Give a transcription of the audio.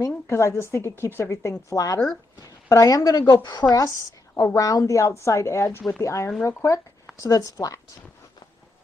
Because I just think it keeps everything flatter. But I am going to go press around the outside edge with the iron real quick so that's flat.